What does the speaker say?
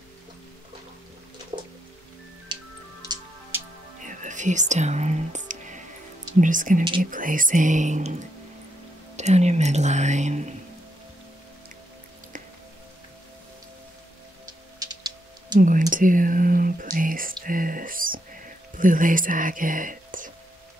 I have a few stones. I'm just going to be placing down your midline. I'm going to place this blue lace agate.